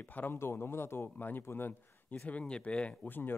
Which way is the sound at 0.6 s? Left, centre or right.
Left.